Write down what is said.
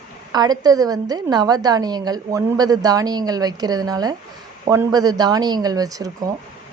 அடுத்தது வந்து நவதானியங்கள், 9 தானியங்கள் வைக்கிறதுனால 9 தானியங்கள் வச்சுருக்கோம்.